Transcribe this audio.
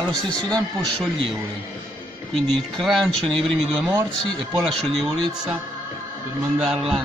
Allo stesso tempo scioglievole, quindi il crunch nei primi due morsi e poi la scioglievolezza per mandarla.